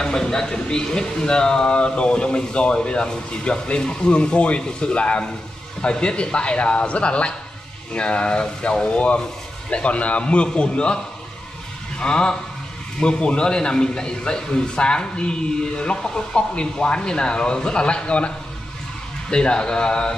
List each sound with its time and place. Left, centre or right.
0.0 s a man's voice: centre
12.0 s a man's voice: left